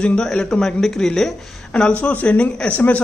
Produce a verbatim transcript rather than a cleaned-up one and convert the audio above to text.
Using the electromagnetic relay and also sending S M S.